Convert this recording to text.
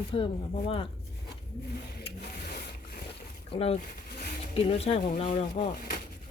เพิ่มค่ะเพราะว่า เรา กินรสชาติของเราเราก็